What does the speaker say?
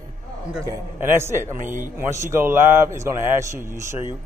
Okay. And that's it. I mean, once you go live, it's going to ask you, you sure you